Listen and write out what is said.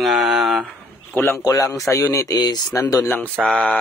Kulang-kulang sa unit is nandun lang sa